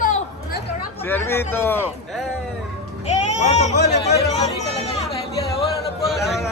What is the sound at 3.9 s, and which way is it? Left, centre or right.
Speech, left.